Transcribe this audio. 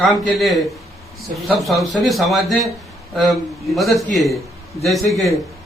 काम के लिए सभी समाज ने मदद की है, जैसे कि।